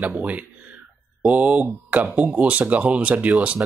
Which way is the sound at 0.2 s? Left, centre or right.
Right.